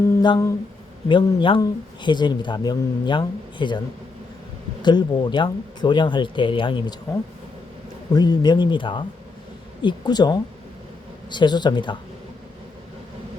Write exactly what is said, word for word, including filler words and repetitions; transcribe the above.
명량, 명량해전입니다. 명량해전. 들보량, 교량할 때 량이죠. 울명입니다. 입구죠. 세소자입니다.